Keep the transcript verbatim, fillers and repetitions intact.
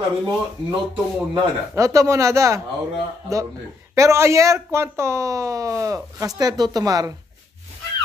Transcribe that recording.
Ahora mismo no tomo nada. No tomo nada. Ahora a Do- dormir. Pero ayer, ¿cuánto castel tú tomar?